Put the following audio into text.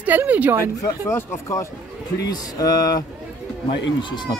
Tell me, John. And first, of course, please, my English is not